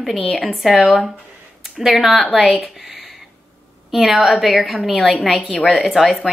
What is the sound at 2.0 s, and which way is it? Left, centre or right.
Speech, centre.